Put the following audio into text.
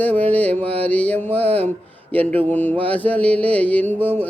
மாரியம்மா என்று உன் வாசலிலே இன்பம்.